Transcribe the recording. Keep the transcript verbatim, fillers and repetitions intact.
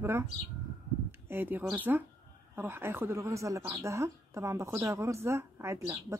ادي غرزة، أروح اخد الغرزة اللي بعدها، طبعا باخدها غرزة عدلة.